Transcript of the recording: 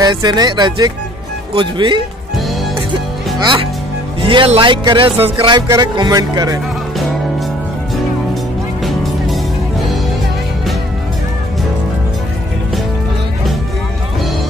ऐसे नहीं रचिक कुछ भी। ये लाइक करें, सब्सक्राइब करें, कमेंट करें।